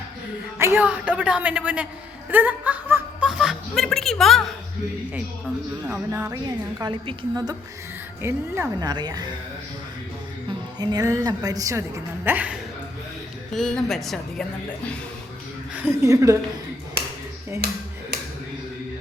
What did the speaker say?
അയ്യോ ടോപ്പിട്ടാ എന്റെ പൊന്നെ. ഇത് ആ, വാ വാ വാ, ഇവനെ പിടിക്ക്, വാ. ഇപ്പം അവനറിയാം ഞാൻ കളിപ്പിക്കുന്നതും എല്ലാം അവനറിയാം. ഇനിയെല്ലാം പരിശോധിക്കുന്നുണ്ട്, എല്ലാം പരിശോധിക്കുന്നുണ്ട് ഇവിടെ.